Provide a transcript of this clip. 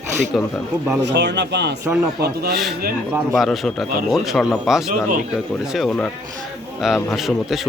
চিকন ধান। খুব ভালো ধান। স্বর্ণা 5। স্বর্ণা 5। কত তাহলে? 1200 টাকা মন স্বর্ণা 5 ধান বিক্রয় করেছে ওনার ভাষ্যমতে।